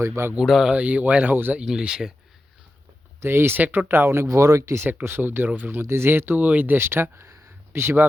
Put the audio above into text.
বা গোডা wire house ইংলিশে। তো এই সেক্টরটা অনেক বড় একটি সেক্টর সৌদি আরবের মধ্যে, যেহেতু এই দেশটা বেশিরভাগ।